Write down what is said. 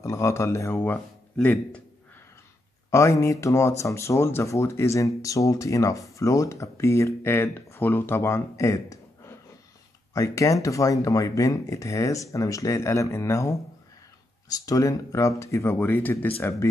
الغطا اللي هو lid. I need to نقط some salt. The food isn't salty enough. Float, appear, add, follow. طبعا add. I can't find my pen. It has، أنا مش لاقي القلم، إنه stolen, robbed, evaporated, disappeared.